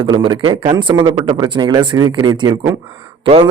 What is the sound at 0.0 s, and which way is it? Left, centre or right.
A man's voice, right.